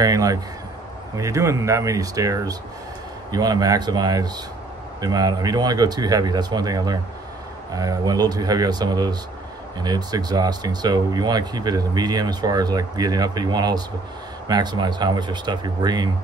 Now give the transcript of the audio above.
Like when you're doing that many stairs, you want to maximize the amount. I mean, you don't want to go too heavy. That's one thing I learned. I went a little too heavy on some of those, and it's exhausting. So you want to keep it at a medium as far as like getting up, but you want to also maximize how much of stuff you're bringing.